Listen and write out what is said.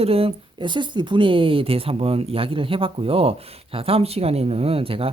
오늘은 SSD 분해에 대해서 한번 이야기를 해봤고요. 자, 다음 시간에는 제가